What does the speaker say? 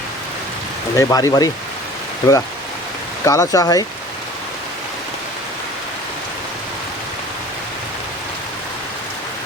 लय भारी भारी. हे बघा, काला चहा आहे.